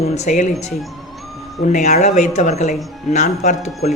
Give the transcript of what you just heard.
உன் செயலை செய். உன்னை அழ வைத்தவர்களை நான் பார்த்துக் கொள்கிறேன்.